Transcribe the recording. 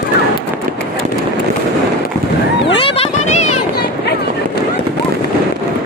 ওরে বাবা রে!